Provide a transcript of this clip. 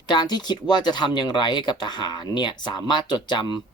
การที่คิดว่าจะทำอย่างไรให้กับทหารเนี่ยสามารถจดจำ